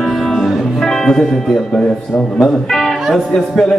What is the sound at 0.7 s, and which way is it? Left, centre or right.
Speech, centre.